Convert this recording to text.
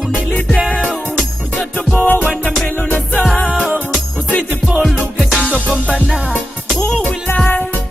Kneel down, utatoboa wanda mbele na sao, usije fall ukashindwa pambana. Who will I?